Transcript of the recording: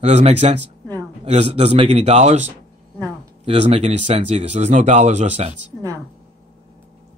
It doesn't make sense? No. It doesn't make any dollars? No. It doesn't make any sense either. So there's no dollars or cents. No.